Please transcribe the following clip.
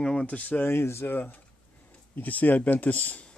I want to say is, you can see I bent this.